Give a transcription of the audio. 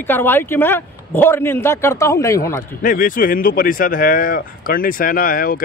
कार्रवाई की मैं घोर निंदा करता हूं, नहीं होना चाहिए। नहीं, विश्व हिंदू परिषद है, करणी सेना है, वो।